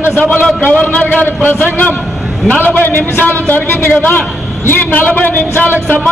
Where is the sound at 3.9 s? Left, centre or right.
Left.